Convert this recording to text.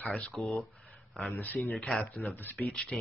High School. I'm the senior captain of the speech team.